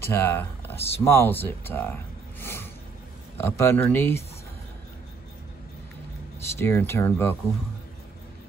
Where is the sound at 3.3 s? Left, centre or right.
Centre.